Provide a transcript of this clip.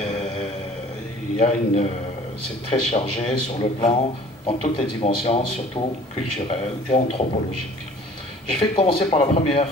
C'est très chargé sur le plan, dans toutes les dimensions, surtout culturelles et anthropologiques. Je vais commencer par la première.